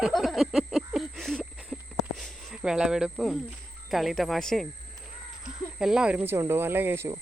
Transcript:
വിളവെടുപ്പും കളി തമാശയും എല്ലാം ഒരുമിച്ച് കൊണ്ടുപോകും അല്ലേ കേശു?